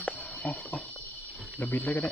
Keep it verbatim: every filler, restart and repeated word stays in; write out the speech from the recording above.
เอาเอา เดี๋ยวบิดเลยก็ได้